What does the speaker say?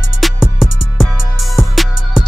(no speech)